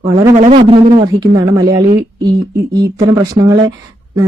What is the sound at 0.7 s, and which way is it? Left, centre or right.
Speech, centre.